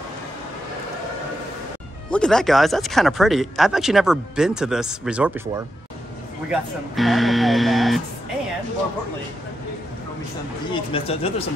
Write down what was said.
Look at that, guys. That's kind of pretty. I've actually never been to this resort before. We got some carnival masks, and more importantly, throw me some beads, mister. Those are some